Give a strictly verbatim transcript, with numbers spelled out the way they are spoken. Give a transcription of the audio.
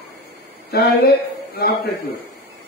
তাহলে লাভটা কি?